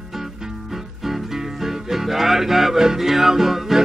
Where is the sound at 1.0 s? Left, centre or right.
Centre.